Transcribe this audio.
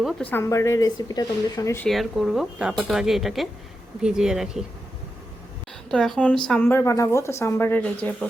তো সাম্বারের রেসিপিটা তোমাদের সঙ্গে শেয়ার করব। তো আপাতত আগে এটাকে ভিজিয়ে রাখি। তো এখন সাম্বার বানাবো। তো সাম্বারের এই যে।